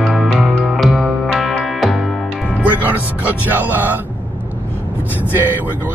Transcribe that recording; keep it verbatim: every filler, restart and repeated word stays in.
We're going to Coachella. Today we're going.